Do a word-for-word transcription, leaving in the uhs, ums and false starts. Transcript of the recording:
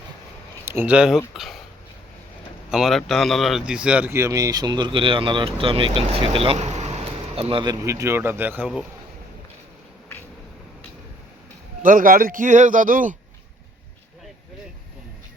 যাই হোক, আমার একটা আনারস দিছে আর কি, আমি সুন্দর করে আনারসটা আমি এখান থেকে দিলাম, আপনাদের ভিডিওটা দেখাবো। তার গাড়ির কি হয়েছে দাদু?